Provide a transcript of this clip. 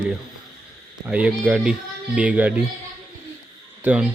આ એક ગાડી, બે ગાડી, ત્રણ.